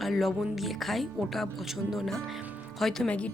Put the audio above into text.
আর লবণ দিয়ে খাই, ওটা পছন্দ না। হয়তো ম্যাগি।